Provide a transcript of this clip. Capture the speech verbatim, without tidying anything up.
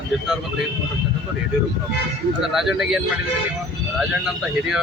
ನಿರ್ಧಾರವನ್ನು ತೆಗೆದುಕೊಂಡಿರ್ತಕ್ಕಂಥವ್ರು ಯಡಿಯೂರಪ್ಪ ಅವರು. ಆದರೆ ರಾಜಣ್ಣಗೆ ಏನು ಮಾಡಿದ್ರಿ ನೀವು? ರಾಜಣ್ಣ ಅಂತ ಹಿರಿಯ.